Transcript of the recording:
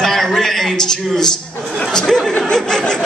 Diarrhea, AIDS, Jews.